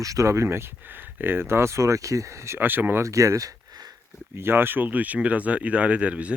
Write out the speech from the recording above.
Oluşturabilmek. Daha sonraki aşamalar gelir. Yağış olduğu için biraz daha idare eder bizi.